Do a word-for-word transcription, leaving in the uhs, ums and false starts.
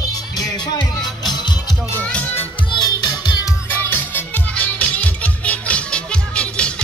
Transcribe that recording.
Sige, fine. Go, go.